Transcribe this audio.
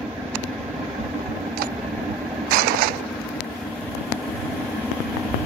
(no speech)